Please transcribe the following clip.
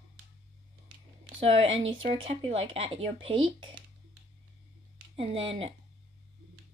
So, and you throw Cappy like at your peak, and then.